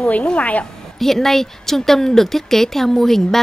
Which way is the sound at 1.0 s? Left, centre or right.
Centre.